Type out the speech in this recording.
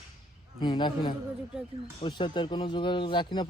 রাখি না। যোগাযোগ রাখি না। ওর সাথে আর কোনো যোগাযোগ রাখি না।